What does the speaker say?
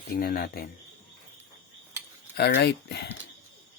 Tingnan natin. Alright.